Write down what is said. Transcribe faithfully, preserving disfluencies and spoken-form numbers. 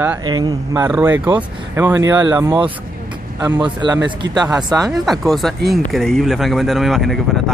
En Marruecos. Hemos venido a la mosque, a mos- la mezquita Hassan. Es una cosa increíble, francamente no me imaginé que fuera tan